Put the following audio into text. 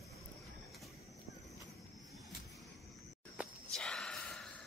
자.